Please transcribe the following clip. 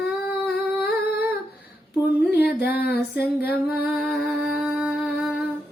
ಪುಣ್ಯದ ಸಂಗಮ.